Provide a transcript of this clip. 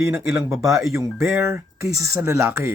Ng ilang babae yung bear kaysa sa lalaki.